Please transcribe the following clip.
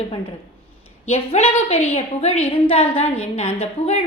பண்றது. எவ்வளவு பெரிய புகழ் இருந்தால்தான் என்ன, அந்த புகழ்.